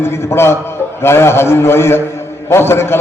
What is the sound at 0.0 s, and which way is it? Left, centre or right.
A man's voice, left.